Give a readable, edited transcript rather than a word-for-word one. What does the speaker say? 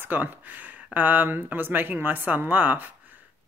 On and was making my son laugh.